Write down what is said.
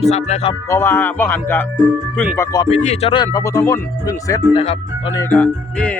ทรัพย์นะครับ เพราะว่าบ่หันกะเพิ่งประกอบพิธีเจริญพระพุทธมนต์เพิ่งเสร็จนะครับ ตอนนี้ก็มี